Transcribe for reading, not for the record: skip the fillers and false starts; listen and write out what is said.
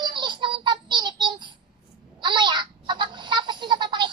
Yung list ng Top Philippines. Mamaya, tapos nito papakita.